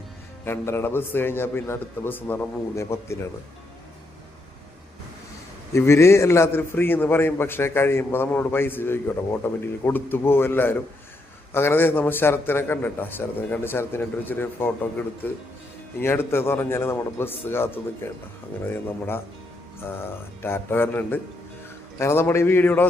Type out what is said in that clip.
2:30 bus കഴിഞ്ഞാൽ പിന്നെ അടുത്ത ബസ് എന്ന് പറഞ്ഞാൽ 3:10-നാണ്. ഇവര് എല്ലാത്തിനും ഫ്രീ എന്ന് പറയും, പക്ഷേ കഴിയുമ്പോൾ നമ്മളോട് പൈസ ചോദിക്കട്ടെ, ഓട്ടോമാറ്റിക്കലി കൊടുത്തു പോകും എല്ലാവരും. അങ്ങനെ നമ്മൾ ശരത്തിനെ കണ്ടിട്ടാ, ശരത്തിനെ കണ്ട് ശരത്തിനായിട്ടൊരു ചെറിയ ഫോട്ടോ ഒക്കെ എടുത്ത് ഇനി അടുത്തതെന്ന് പറഞ്ഞാൽ നമ്മുടെ ബസ് കാത്തു നിൽക്കേണ്ട. അങ്ങനെ നമ്മുടെ ടാറ്റ വരുന്നുണ്ട്. അങ്ങനെ നമ്മുടെ ഈ വീഡിയോയുടെ.